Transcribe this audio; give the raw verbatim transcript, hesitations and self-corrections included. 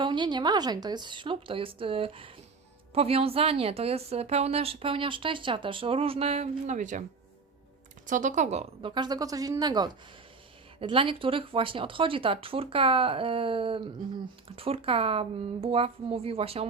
Spełnienie marzeń, to jest ślub, to jest y, powiązanie, to jest pełne, pełnia szczęścia też, różne, no wiecie, co do kogo, do każdego coś innego. Dla niektórych właśnie odchodzi ta czwórka, yy, czwórka buław mówi właśnie o